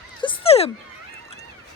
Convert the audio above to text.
Fıstığım.